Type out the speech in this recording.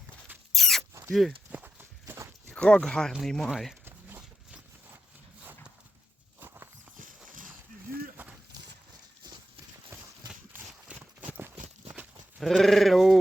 Є. І крок гарний має.